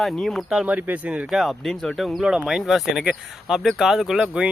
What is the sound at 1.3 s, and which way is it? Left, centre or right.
Speech, centre.